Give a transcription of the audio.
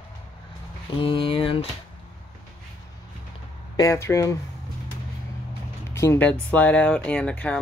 And bathroom, king bed slide out, and a